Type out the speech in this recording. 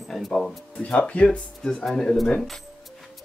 Einbauen. Ich habe hier jetzt das eine Element.